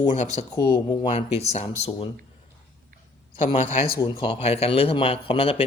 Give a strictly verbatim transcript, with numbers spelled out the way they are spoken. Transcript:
ครับสักครู่เมื่อวานปิด สามสิบ ถ้ามาท้ายศูนย์ขออภัยกันเรื่องถ้ามาความน่าจะเป็น